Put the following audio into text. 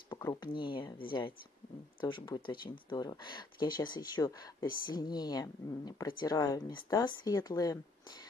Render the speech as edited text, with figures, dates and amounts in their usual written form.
Покрупнее взять. Тоже будет очень здорово. Я сейчас еще сильнее протираю места светлые.